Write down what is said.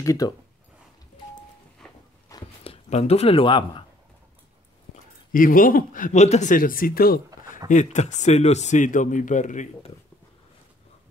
Chiquito. Pantufla lo ama. ¿Y vos? ¿Vos estás celosito? Estás celosito, mi perrito.